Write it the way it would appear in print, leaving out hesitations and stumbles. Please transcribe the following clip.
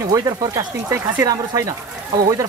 Weather forecasting चाहिँ खासै राम्रो छैन। अब वेदर।